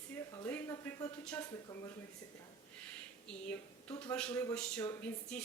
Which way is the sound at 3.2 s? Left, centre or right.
Centre.